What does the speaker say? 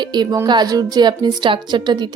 এবং কাজুর যে আপনি স্ট্রাকচারটা দিতে।